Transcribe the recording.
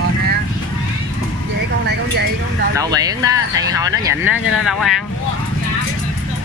Nè. Vậy con này con gì? Con đậu biển đó thì hồi nó nhịn á chứ nó đâu có ăn.